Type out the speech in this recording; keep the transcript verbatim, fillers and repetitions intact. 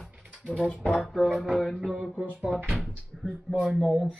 Jeg kan også bare gøre noget andet. Jeg kan også bare hygge mig i morgen.